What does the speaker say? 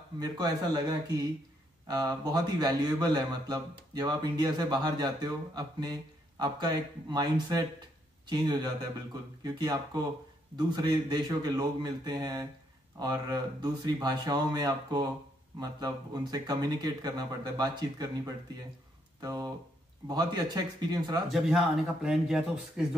मेरे को ऐसा लगा कि बहुत ही वैल्यूएबल है। मतलब जब आप इंडिया से बाहर जाते हो, अपने आपका एक माइंडसेट चेंज हो जाता है बिल्कुल, क्योंकि आपको दूसरे देशों के लोग मिलते हैं और दूसरी भाषाओं में आपको मतलब उनसे कम्युनिकेट करना पड़ता है, बातचीत करनी पड़ती है। तो बहुत ही अच्छा एक्सपीरियंस रहा। जब यहाँ आने का प्लान किया तो उसके।